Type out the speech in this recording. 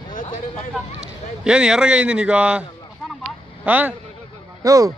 ఏంది ఎర్రగా అయింది నీకు? ఓ.